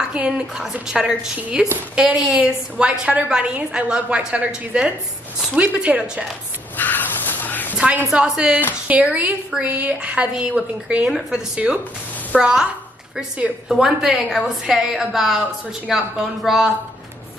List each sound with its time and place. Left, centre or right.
0.1 s a woman's voice: centre
6.8 s a sound: left
7.7 s a woman's voice: centre
13.7 s a woman's voice: centre